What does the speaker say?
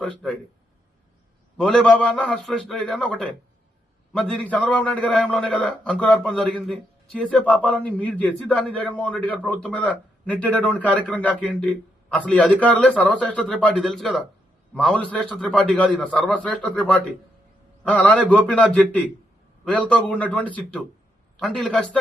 Fresh dairy. Bhole Baba అన్న Harsh fresh dairy అన్న ఒకటే. మరి దీనికి చంద్రబాబు నాయుడు గారి హయాంలోనే కదా అంకురార్పణ జరిగింది. చేసే పాపాలన్నీ మీరు చేసి దాన్ని జగన్మోహన్ రెడ్డి గారి ప్రభుత్వం మీద నెట్టేటటువంటి కార్యక్రమం కాకేంటి? అసలు ఈ అధికారులే సర్వశ్రేష్ఠ త్రిపాఠి తెలుసు కదా, మామూలు శ్రేష్ఠ త్రిపాఠి కాదు ఈయన, సర్వశ్రేష్ఠ త్రిపాఠి. అలానే గోపీనాథ్ జెట్టి వీళ్ళతో కూడినటువంటి సిట్టు. అంటే వీళ్ళు ఖచ్చితంగా.